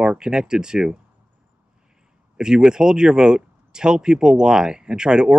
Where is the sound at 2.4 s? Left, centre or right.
Centre.